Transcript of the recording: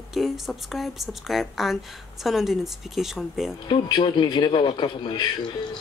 Okay, subscribe, subscribe, and turn on the notification bell. Don't judge me if you never walk out for my shoe.